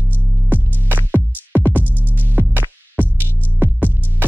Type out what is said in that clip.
(no speech)